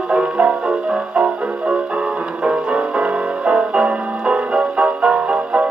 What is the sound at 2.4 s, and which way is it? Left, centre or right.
Music, right.